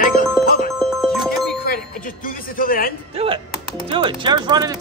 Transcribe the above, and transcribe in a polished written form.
Hold on. You give me credit. I just do this until the end? Do it. Do it. Jer's running it.